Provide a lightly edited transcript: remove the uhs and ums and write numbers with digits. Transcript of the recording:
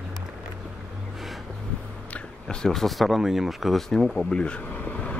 Сейчас его со стороны немножко засниму поближе.